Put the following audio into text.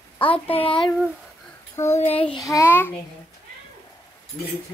और तैयार हो गई है।